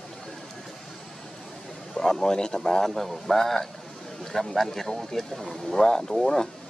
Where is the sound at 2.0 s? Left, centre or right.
Centre.